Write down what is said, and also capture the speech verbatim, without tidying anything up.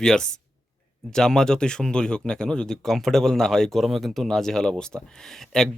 Viewers, জামা যতই সুন্দরই হোক না কেন, যদি কমফোর্টেবল না হয়, গরমে কিন্তু নাজেহাল অবস্থা। এক।